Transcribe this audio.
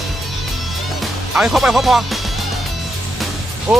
เอาให้ครบไปครบพอ โอ้